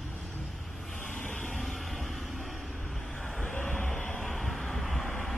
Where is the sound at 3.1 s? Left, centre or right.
Left.